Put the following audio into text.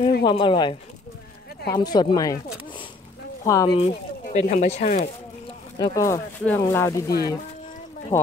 ความอร่อย ความสดใหม่ ความเป็นธรรมชาติ แล้วก็เรื่องราวดีๆ